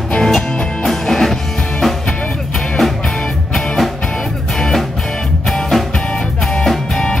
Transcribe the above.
(no speech)